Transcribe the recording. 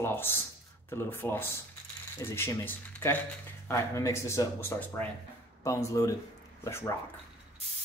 Floss, the little floss as it shimmies, okay? All right, I'm gonna mix this up. We'll start spraying. Bones loaded. Let's rock.